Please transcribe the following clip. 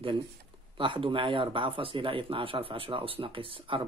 إذن لاحظوا معايا 4.12 في 10 أس ناقص 4.